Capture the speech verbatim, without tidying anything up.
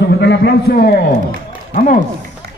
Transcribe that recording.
Fuerte el aplauso. Vamos.